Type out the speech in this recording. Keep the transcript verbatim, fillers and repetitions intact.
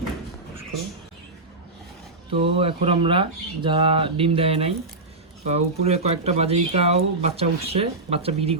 তো এখন আমরা যারা ডিম দেয় নাই, উপরে কয়েকটা বাজিকাও বাচ্চা উঠছে, বাচ্চা বিক্রি।